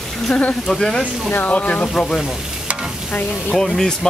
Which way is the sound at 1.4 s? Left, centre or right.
Left.